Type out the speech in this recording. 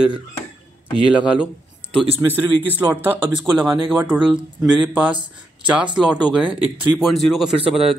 फिर ये लगा लो। तो इसमें सिर्फ एक ही स्लॉट था। अब इसको लगाने के बाद टोटल मेरे पास 4 स्लॉट हो गए। एक 3.0 का फिर से बता।